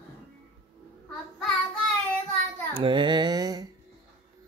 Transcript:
아빠가 읽어줘. 네.